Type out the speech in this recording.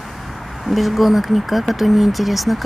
Без гонок никак, а то неинтересно.